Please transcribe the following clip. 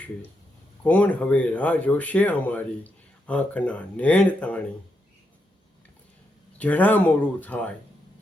કોણ હવે રાહ જોશે અમારી આંખના નેણ તાણી? જરા મોડું થાય.